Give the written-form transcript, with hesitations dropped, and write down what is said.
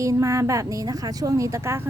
มาแบบนี้นะคะ ช่วงนี้ตะกร้า